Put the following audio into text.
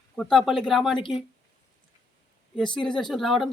కొత్తపల్లి గ్రామానికి SC reservation రావడం.